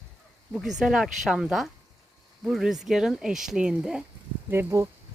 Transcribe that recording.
Bu güzel akşamda, bu rüzgarın eşliğinde ve bu